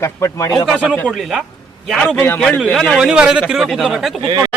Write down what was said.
ಅವಕಾಶನೂ ಕೊಡ್ಲಿಲ್ಲ, ಯಾರು ಬಂದು ಕೇಳಲಿಲ್ಲ. ನಾವು ಅನಿವಾರ್ಯದ ತಿರ್ಗಾ ಕೂತ್ಕೋಬೇಕಾಯ್ತು, ಕೂತ್ಕೊಂಡು.